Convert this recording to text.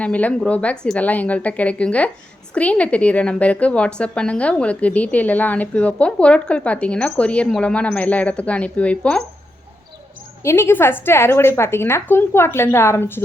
அமிலம், grow packs இதெல்லாம் எங்கள்கிட்ட கிடைக்குங்க. ஸ்க்ரீனில் தெரிகிற நம்பருக்கு வாட்ஸ்அப் பண்ணுங்கள். உங்களுக்கு டீட்டெயில் எல்லாம் அனுப்பி வைப்போம். பொருட்கள் பார்த்தீங்கன்னா கொரியர் மூலமாக நம்ம எல்லா இடத்துக்கும் அனுப்பி வைப்போம். இன்றைக்கி ஃபஸ்ட்டு அறுவடை பார்த்தீங்கன்னா கும்குவாட்லேருந்து ஆரம்பிச்சிருவோம்.